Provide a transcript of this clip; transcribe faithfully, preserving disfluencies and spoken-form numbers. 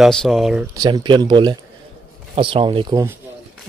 दस और चैम्पियन बोले। अस्सलाम वालेकुम।